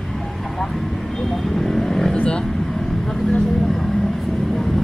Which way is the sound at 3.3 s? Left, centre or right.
Centre.